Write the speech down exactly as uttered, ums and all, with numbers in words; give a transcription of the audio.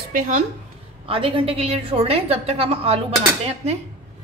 इस पे हम आधे घंटे के लिए छोड़ रहे हैं जब तक हम आलू बनाते हैं अपने।